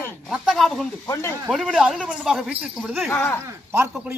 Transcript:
ரத்த காவு கொண்டு கொண்டு கொடிவிடு அருள் வருடமாக வீட்டிருக்கும் பொழுது பார்க்கக்கூடிய.